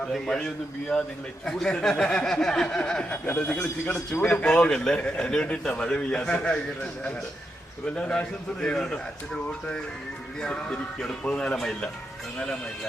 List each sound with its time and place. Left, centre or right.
0.0 s a man's voice: centre
3.1 s a man's voice: left
7.9 s a man's voice: centre